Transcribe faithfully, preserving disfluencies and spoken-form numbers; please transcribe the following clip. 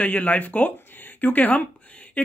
चाहिए लाइफ को, क्योंकि हम।